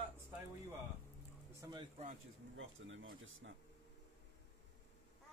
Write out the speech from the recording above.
Stay where you are. Some of those branches rotten, they might just snap.